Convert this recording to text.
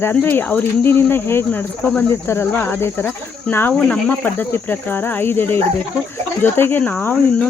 ಅಂದರೆ ಅವ್ರು ಹಿಂದಿನಿಂದ ಹೇಗೆ ನಡ್ಸ್ಕೊಬಂದಿರ್ತಾರಲ್ವ, ಅದೇ ಥರ ನಾವು ನಮ್ಮ ಪದ್ಧತಿ ಪ್ರಕಾರ 5 ಎಡೆ ಇಡಬೇಕು. ಜೊತೆಗೆ ನಾವು ಇನ್ನೊಂದು.